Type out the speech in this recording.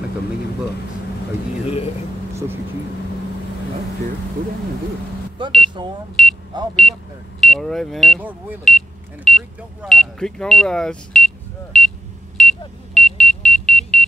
Make $1 million a year. Yeah. Social Security. I don't care. Go down there and do it. Thunderstorm, I'll be up there. All right, man. Lord willing. And the creek don't rise. Creek don't rise. Yes, sir. What I do with my dadgum key?